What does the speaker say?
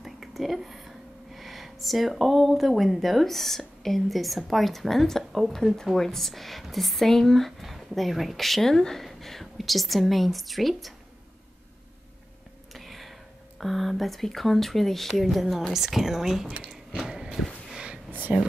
Perspective. So all the windows in this apartment open towards the same direction, which is the main street. But we can't really hear the noise, can we? So